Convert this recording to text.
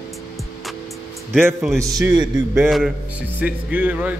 Definitely should do better. She sits good, right?